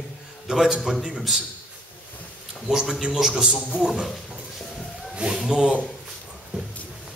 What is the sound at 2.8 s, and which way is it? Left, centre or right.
A man's voice, centre.